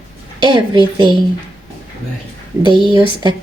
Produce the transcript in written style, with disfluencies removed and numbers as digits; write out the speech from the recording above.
Everything. Where? They use a